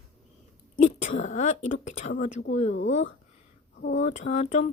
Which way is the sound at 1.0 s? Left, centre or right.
Left.